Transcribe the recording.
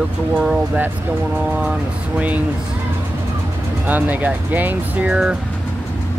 World, that's going on, the swings. They got games here.